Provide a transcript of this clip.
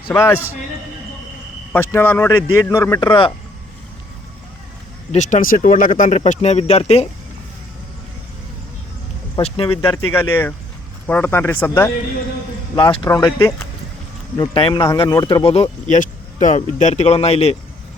ಶಬಾಷ್. ಫಸ್ಟ್ನೇದ ನೋಡ್ರಿ, 150 metre distance ಇಟ್ಟು ಓಡ್ಲಾಕತ್ತಾನ ರೀ ಫಸ್ಟ್ನೇ ವಿದ್ಯಾರ್ಥಿ. ಫಸ್ಟ್ನೇ ವಿದ್ಯಾರ್ಥಿಗೆ ಅಲ್ಲಿ ಹೊರಡ್ತಾನೆ ರೀ ಸದ್ದ. ಲಾಸ್ಟ್ ರೌಂಡ್ ಐತಿ. ನೀವು ಟೈಮ್ನ ಹಂಗೆ ನೋಡ್ತಿರ್ಬೋದು, ಎಷ್ಟು ವಿದ್ಯಾರ್ಥಿಗಳನ್ನ ಇಲ್ಲಿ.